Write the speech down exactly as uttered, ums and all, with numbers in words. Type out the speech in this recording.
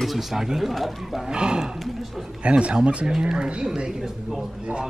Usagi. And his helmet's in here.